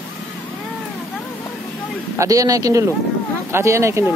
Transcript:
Adiknya naikin dulu. Adiknya naikin dulu.